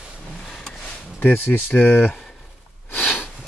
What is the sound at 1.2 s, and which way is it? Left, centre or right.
Speech, left.